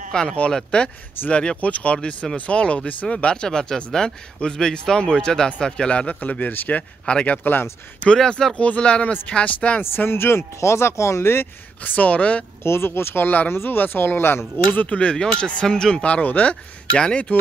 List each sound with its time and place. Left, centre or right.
0.1 s speech: centre; by 6.8 s left
7.1 s speech: left
8.2 s speech: centre
8.5 s speech: left
9.8 s speech: left
11.8 s speech: left
12.6 s speech: left
14.9 s speech: left